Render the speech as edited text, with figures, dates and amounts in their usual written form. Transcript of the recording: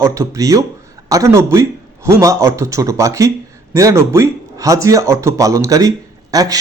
অর্থ প্রিয়। 98 হুমা অর্থ ছোট পাখি। 99 হাজিয়া অর্থ পালনকারী।